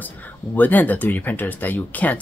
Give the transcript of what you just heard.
within the 3D printers that you can't